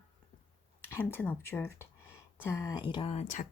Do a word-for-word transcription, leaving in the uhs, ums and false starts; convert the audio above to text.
Hampton observed. 자, 이런 작.